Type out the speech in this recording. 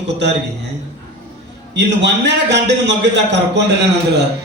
ಕೂತಾರಿಗೆ ಇನ್ನು ಒಮ್ಮೆ ಗಂಡನ ಮಗ್ಗದಾಗ ಕರ್ಕೊಂಡ್ರೆ ಅಂದ್ರ.